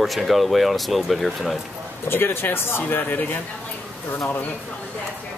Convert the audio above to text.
Fortunate got away on us a little bit here tonight. Did you get a chance to see that hit again? The Ronaldo hit?